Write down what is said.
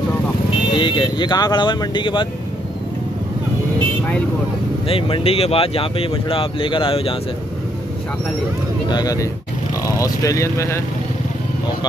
ठीक है। ये कहाँ खड़ा हुआ है मंडी के बाद? नहीं, मंडी के बाद जहाँ पे ये बछड़ा आप लेकर आए हो जहाँ से? ऑस्ट्रेलियन में है।